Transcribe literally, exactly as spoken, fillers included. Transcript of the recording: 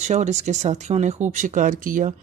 और इसके साथियों ने खूब शिकार किया।